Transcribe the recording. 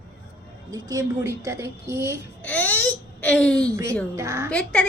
দেখি ভুঁড়িটা দেখি। এই এই পেটটা। পেটটা।